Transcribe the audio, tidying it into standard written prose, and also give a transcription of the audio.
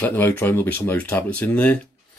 Collect the motorhome, there'll be some of those tablets in there.